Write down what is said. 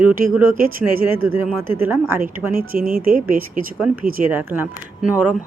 রুটিগুলোকে ছিঁড়ে ছিঁড়ে দুধের মধ্যে দিলাম আর একটুখানি চিনি দিয়ে বেশ কিছুক্ষণ ভিজিয়ে রাখলাম নরম।